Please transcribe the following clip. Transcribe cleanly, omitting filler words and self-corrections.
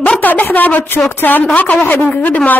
Barta dhexdaabaad joogtaan. Halkan waxaa idinkaga dhimaa.